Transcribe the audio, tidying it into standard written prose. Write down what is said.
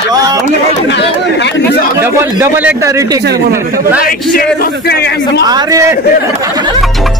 Double double एकदा retention. Like, share, subscribe. अरे.